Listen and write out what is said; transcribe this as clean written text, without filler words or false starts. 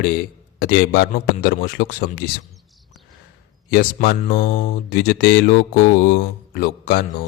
અધ્યાય 12નો 15મો શ્લોક સમજીશું. યસ્માન્નો દ્વિજતે લોકો લોકાનો.